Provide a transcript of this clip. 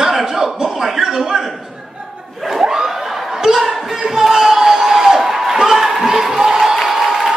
Not a joke. Moonlight, you're the winners. Black people! Black people!